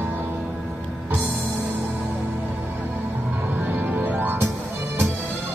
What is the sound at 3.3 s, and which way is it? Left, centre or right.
Music, right.